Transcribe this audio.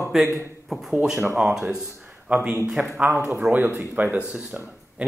A big proportion of artists are being kept out of royalties by this system. And